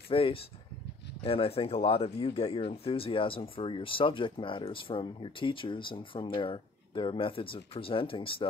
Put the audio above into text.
Face. And I think a lot of you get your enthusiasm for your subject matters from your teachers and from their methods of presenting stuff.